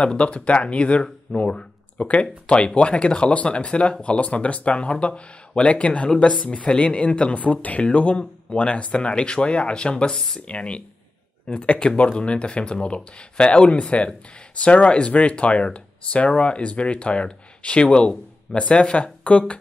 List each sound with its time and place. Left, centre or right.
0.0 s speech: left